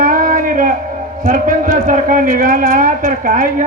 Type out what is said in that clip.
आणि सरपंचासारखा निघाला तर काय?